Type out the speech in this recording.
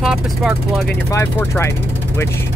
Pop the spark plug in your 5.4 Triton, which